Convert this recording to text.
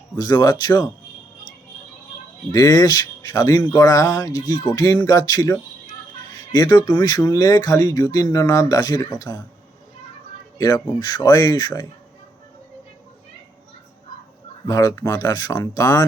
বুঝতে পারছো? দেশ স্বাধীন করা যে কি কঠিন কাজ ছিল। এ তো তুমি শুনলে খালি যতীন্দ্রনাথ দাসের কথা, এরকম শয়ে শয়ে ভারত মাতার সন্তান।